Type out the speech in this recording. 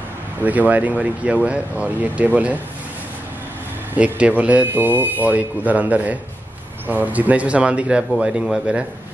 देखिए wiring wiring किया हुआ है। और ये टेबल है, एक टेबल है, दो, और एक उधर अंदर है। और जितना इसमें सामान दिख रहा है आपको वायरिंग वगैरह।